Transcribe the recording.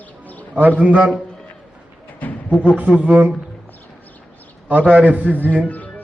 Ardından hukuksuzluğun, adaletsizliğin,